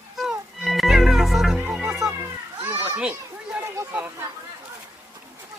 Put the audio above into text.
ହଁ, ଇଆଡ଼େ ଆସ, ଦେଖ, ବସ। ଇନୁ ବସମି? ଇଆଡ଼େ ବସ। ହଁ, ହଁ।